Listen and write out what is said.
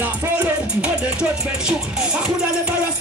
Laugh out loud when the judgment shook. I coulda never.